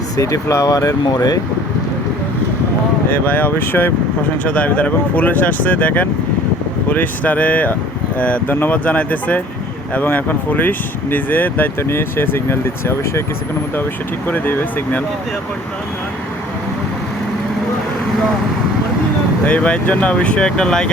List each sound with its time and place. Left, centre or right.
0.2 s speech: left
1.0 s speech: left
3.1 s speech: left
4.4 s speech: centre; by 13.2 s left
14.3 s speech: left
19.5 s speech: centre